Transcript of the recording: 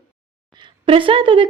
ಪ್ರಸಾದದ.